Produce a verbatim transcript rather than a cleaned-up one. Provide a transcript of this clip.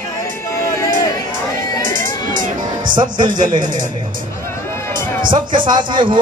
सब दिल जले हैं, सबके साथ ये हुआ।